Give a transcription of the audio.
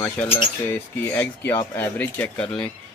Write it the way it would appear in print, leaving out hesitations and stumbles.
माशाल्लाह से इसकी एग्स की आप एवरेज चेक कर लें।